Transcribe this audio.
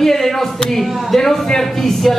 Dei nostri artisti.